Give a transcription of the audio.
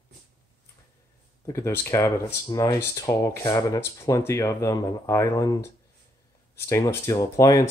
Look at those cabinets. Nice tall cabinets, plenty of them. An island, stainless steel appliances.